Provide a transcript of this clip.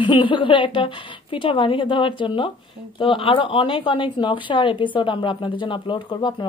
সুন্দর করে একটা পিঠা বানিয়ে দেওয়ার জন্য। তো আরো অনেক অনেক নকশার এপিসোড আমরা আপনাদের জন্য আপলোড করবো, আপনারা।